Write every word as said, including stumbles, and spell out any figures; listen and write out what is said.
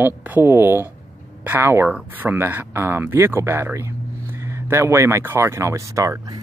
Won't pull power from the um, vehicle battery. That way my car can always start.